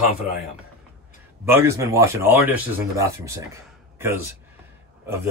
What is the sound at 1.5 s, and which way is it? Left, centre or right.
Speech, centre.